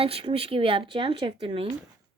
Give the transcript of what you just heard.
Çıkmış gibi yapacağım. Çaktırmayın.